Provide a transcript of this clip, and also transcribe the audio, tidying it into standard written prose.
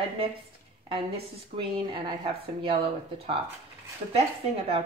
Mixed, and this is green, and I have some yellow at the top. The best thing about